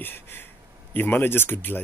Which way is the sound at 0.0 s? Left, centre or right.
Left.